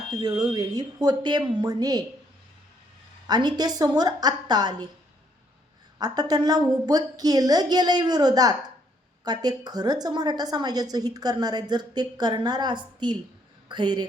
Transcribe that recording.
वेळोवेळी होते म्हणे आणि ते समोर आत्ता आले. आता त्यांना उभं केलं गेलंय विरोधात का ते खरंच मराठा समाजाचं हित करणार आहे? जर ते करणार असतील खैरे.